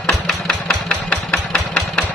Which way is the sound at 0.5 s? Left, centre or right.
Centre.